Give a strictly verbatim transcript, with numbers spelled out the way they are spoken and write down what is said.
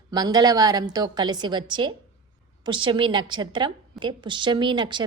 మంగళవారంతో కలిసి వచ్చే పుష్యమి నక్షత్రం. అయితే పుష్యమి నక్షత్రం.